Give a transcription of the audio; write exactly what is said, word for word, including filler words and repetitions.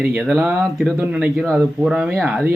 எதெல்லாம் திருத்தணும்னு நினைக்கிறோம் அது பூராமே அதிக.